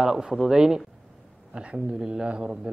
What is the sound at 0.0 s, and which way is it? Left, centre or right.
Speech, centre.